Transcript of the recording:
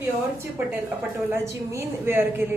प्युअरची पटोला जी मी wear केली.